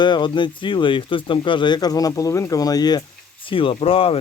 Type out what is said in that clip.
Одне ціле, і хтось там каже, яка ж вона половинка, вона є ціла, правильно.